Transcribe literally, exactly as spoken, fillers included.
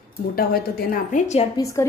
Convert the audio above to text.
મોટા હોય તો તેના આપણે ચાર પીસ કરી.